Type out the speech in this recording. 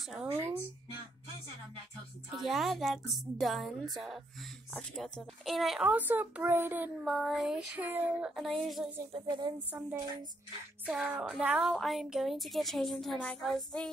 So yeah, that's done. So I have to go through that. And I also braided my hair, and I usually sleep with it in some days. So now I am going to get changed into night clothes.